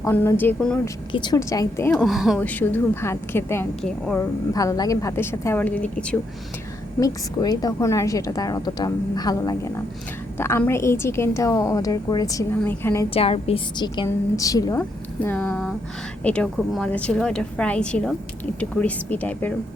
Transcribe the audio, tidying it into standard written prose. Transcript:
অন্য যে কোনো কিছুর চাইতে ও শুধু ভাত খেতে আর কি ওর ভালো লাগে। ভাতের সাথে আবার যদি কিছু মিক্স করি তখন আর সেটা তার অতটা ভালো লাগে না। তো আমরা এই চিকেনটাও অর্ডার করেছিলাম, এখানে 4 পিস চিকেন ছিল। এটাও খুব মজা ছিল। এটা ফ্রাই ছিল, একটু ক্রিস্পি টাইপের।